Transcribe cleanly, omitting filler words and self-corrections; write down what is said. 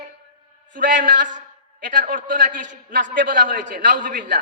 সূরা নাস, এটার অর্থ নাকি নাচতে বলা হয়েছে, নাউজুবিল্লাহ।